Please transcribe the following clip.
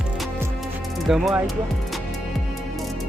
ગમો આવી ગયો.